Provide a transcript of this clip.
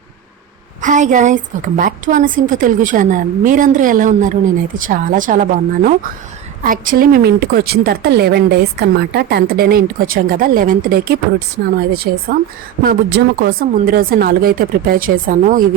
Hi guys, welcome back to Anu's Info Telugu channel. మీరందరూ ఎలా ఉన్నారు? నేనైతే చాలా చాలా బాగున్నాను. యాక్చువల్లీ మేము ఇంటికి వచ్చిన తర్వాత 11 డేస్కి అనమాట. 10th డేనే ఇంటికి వచ్చాం కదా, 11th డేకి పురుటి స్నానం అయితే చేసాం. మా బుజ్జమ్మ కోసం ముందు రోజే నాలుగు అయితే ప్రిపేర్ చేశాను. ఇవి.